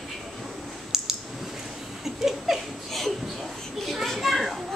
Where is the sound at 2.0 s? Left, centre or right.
Centre.